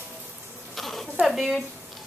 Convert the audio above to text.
What's up, dude?